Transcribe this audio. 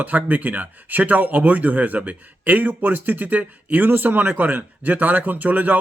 থাকবে কিনা, সেটাও অবৈধ হয়ে যাবে। এইরূপ পরিস্থিতিতে ইউনূসও মনে করেন যে তার এখন চলে যাওয়া।